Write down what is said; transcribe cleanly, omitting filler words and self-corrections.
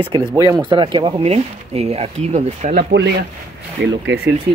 Es que les voy a mostrar aquí abajo, miren, aquí donde está la polea de lo que es el